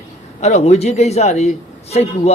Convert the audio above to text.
အဲ့တော့ငွေကြေးကိစ္စတွေစိတ်ပူ။